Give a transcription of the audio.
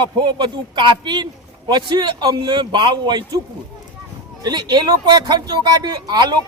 નફો બધું કાપી પછી અમને ભાવ હોય ચૂકવું. એટલે એ લોકોએ ખર્ચો કાઢ્યો, આ લોકો.